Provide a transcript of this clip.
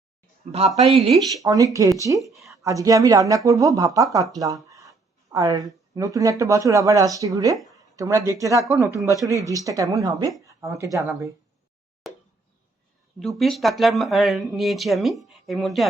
ভাপা ইলিশ অনেক খেয়েছি, আজকে আমি রান্না করব ভাপা কাতলা। আর নতুন একটা বছর আবার আসছে ঘুরে, তোমরা দেখতে থাকো নতুন বছরে এই ডিশটা কেমন হবে আমাকে জানাবে। 2 পিস কাতলা নিয়েছি আমি, এর মধ্যে।